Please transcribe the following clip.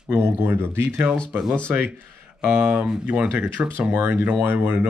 We won't go into details, but let's say you want to take a trip somewhere and you don't want anyone to know.